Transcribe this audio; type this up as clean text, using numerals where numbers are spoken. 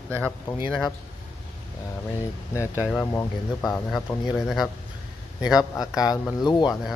นะครับ ตรงนี้นะครับ ไม่แน่ใจว่ามองเห็นหรือเปล่านะครับ ตรงนี้เลยนะครับ นี่ครับอาการมันรั่วนะครับ